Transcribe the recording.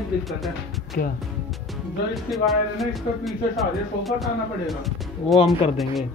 दिक्कत है। क्या? जो इसकी वायर है ना, इसके पीछे से आ रही है, सोफा हटाना पड़ेगा। वो हम कर देंगे।